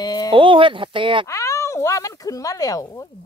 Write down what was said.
โอ้ เห็ดแตก เอ้า ว่ามันขึ้นมาแล้ว โอ้ย